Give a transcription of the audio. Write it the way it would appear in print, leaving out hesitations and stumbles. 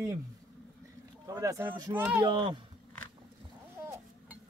تا دستن بشورم بیام.